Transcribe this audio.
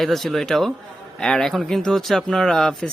ছিল এটাও। আর এখন কিন্তু হচ্ছে আপনার।